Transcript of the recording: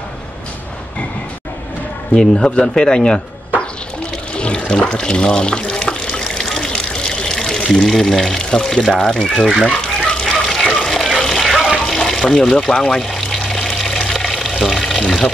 Nhìn hấp dẫn phết anh à. Trông rất là ngon. Chín lên là hấp cái đá này thơm đấy. Có nhiều nước quá không anh? Rồi mình hấp.